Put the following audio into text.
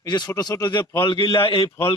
এই যে ছোট ছোট যে ফলগুলা, এই ফল।